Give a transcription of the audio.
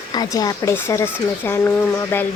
આજે આપણે સરસ મજાનું મોબાઈલ.